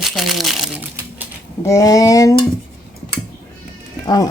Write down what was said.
Siya yung ano. Then, ang